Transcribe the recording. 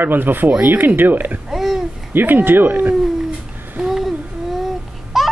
Ones before. You can do it. You can do it.